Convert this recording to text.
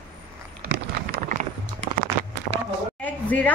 এক জিৰা।